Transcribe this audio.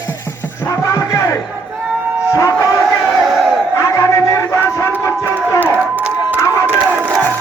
সকলকে আগামী নির্বাচন পর্যন্ত আমাদের।